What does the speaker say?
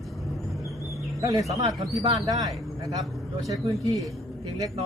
นักเรียนสามารถทำที่บ้านได้นะครับ โดยใช้พื้นที่เพียงเล็กน้อย